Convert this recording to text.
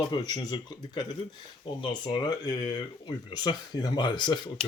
Dolap ölçünüze dikkat edin. Ondan sonra uymuyorsa yine maalesef o.